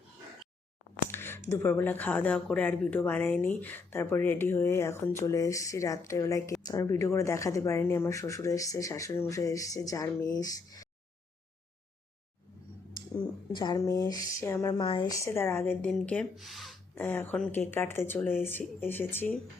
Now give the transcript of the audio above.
দুপুরবেলা খাওয়া দাওয়া করে আর ভিডিও বানাইনি। তারপর রেডি হয়ে এখন চলে এসেছি রাত্রেবেলায়। আর ভিডিও করে দেখাতে পারিনি। আমার শ্বশুর এসছে, শাশুড়ি মশাই এসছে, যার মেয়ে এসছে, আমার মা এসছে তার আগের দিনকে। এখন কেক কাটতে চলে এসেছি।